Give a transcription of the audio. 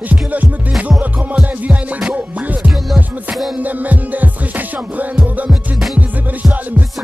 Ich kill euch mit Deso oder komm allein wie ein Ego. Ich kill euch mit Slenderman, der ist richtig am Brennen. Oder mit den Siege bin ich alle ein bisschen.